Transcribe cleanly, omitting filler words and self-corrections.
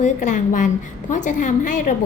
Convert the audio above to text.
มื้อกลางวัน เพราะจะทำให้ระบบ